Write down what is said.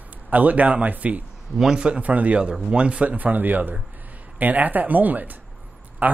I looked down at my feet, one foot in front of the other, one foot in front of the other. And at that moment, I